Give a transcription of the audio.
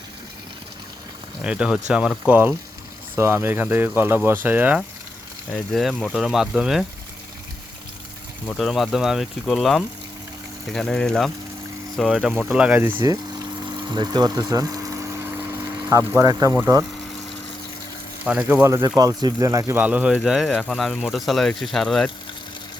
এটা হচ্ছে আমার কল। সো আমি এখান থেকে কলটা বসাইয়া এই যে মোটরের মাধ্যমে আমি কি করলাম, এখানে নিলাম। সো এটা মোটর লাগাই দিছি, দেখতে পাচ্ছেন হাফ করা একটা মোটর। অনেকে বলে যে কল চিপলে নাকি ভালো হয়ে যায়। এখন আমি মোটর চালাই রাখছি সারা রাত।